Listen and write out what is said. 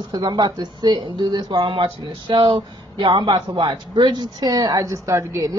Because I'm about to sit and do this while I'm watching the show. Y'all, I'm about to watch Bridgerton. I just started getting